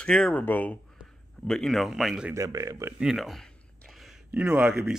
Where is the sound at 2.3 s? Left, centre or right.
Centre.